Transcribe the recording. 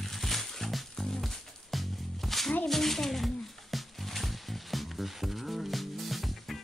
Ay, iba yung tela niya.